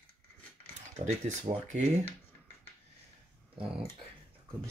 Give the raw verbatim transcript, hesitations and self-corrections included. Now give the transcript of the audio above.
Tady ty svaky. Tak, takhle.